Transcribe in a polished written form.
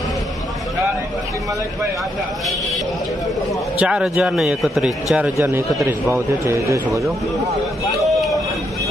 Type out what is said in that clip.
4031, 4031 ભાવ થયો છે, જોઈ શકો છો.